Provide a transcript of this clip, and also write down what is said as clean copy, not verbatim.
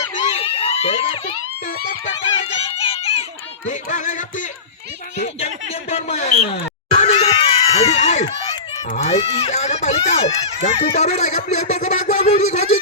นี้เตะมาปุ๊บเตะปั๊บปั๊บไปครับ ติว่าไงครับติ ติยังเลี้ยงบอลมา ตอนนี้ครับไอที่ไอ IER ครับหมายเลข9ยังคุมบอลไม่ได้ครับเลี้ยงบอลเข้ามากว้างลูกที่ขอยิง